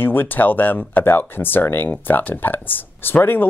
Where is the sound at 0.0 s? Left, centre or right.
Left.